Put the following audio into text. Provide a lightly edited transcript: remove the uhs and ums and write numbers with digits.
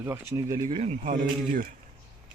Bak içindeki deliği görüyor musun? Hala da gidiyor.